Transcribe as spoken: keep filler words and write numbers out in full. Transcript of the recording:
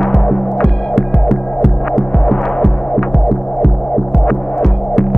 (no speech)